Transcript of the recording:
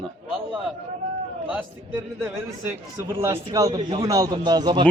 Valla lastiklerini de verirsek sıfır lastik aldım. Bugün aldım daha sabah.